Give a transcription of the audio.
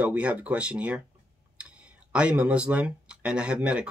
So we have a question here. I am a Muslim and I have met a